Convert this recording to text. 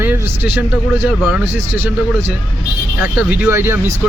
স্টেশনটা করেছে আর বারাণসী স্টেশনটা করেছে, একটা video idea miss করে।